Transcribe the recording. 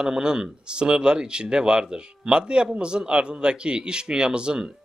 Tanımının sınırları içinde vardır. Madde yapımızın ardındaki iç dünyamızın